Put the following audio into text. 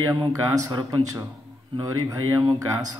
ଆମ ଗାଁ ସରପଞ୍ଚ, ନରି ଭାଇ ଆମ ଗାଁ।